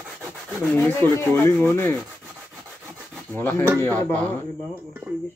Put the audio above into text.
Ini mumis koli-koli ngone. Ngolah ini apa? Bawa bersih.